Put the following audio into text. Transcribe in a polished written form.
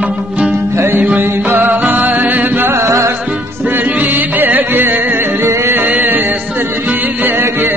هەی وەی باڵای بەرز سەروی بێگێرێ سەروی بێگێرێ.